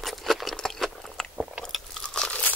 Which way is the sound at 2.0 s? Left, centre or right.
Centre.